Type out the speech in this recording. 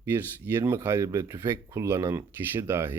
Bir 20 kalibre tüfek kullanan kişi dahi.